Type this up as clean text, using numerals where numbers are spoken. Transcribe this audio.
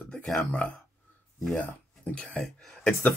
At the camera. Yeah, okay. It's the